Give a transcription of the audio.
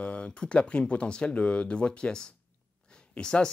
toute la prime potentielle de votre pièce. Et ça,